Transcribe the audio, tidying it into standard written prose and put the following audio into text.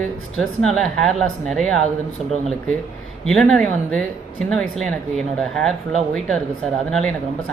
ஸ்ட்ரெஸ்னால hair loss நிறைய ஆகுதுன்னு சொல்கிறவங்களுக்கு, இளநரை வந்து சின்ன வயசில் எனக்கு என்னோடய ஹேர் ஃபுல்லாக ஒயிட்டாக இருக்குது சார், அதனால எனக்கு ரொம்ப.